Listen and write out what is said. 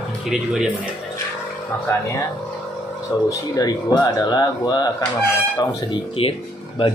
Samping kiri juga dia menetes. Makanya solusi dari gua adalah gua akan memotong sedikit.